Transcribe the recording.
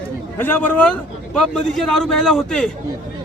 ह्याच्याबरोबर पबमध्ये जे दारू प्यायला होते.